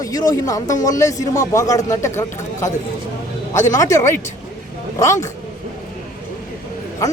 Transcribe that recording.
Heroine అందం వల్లే cinema బాగా ఆడుతుందంటే కరెక్ట్ కాదు. అది not a right, wrong.